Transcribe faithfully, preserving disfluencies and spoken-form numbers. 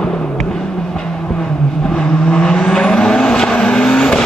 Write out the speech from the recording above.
(no speech)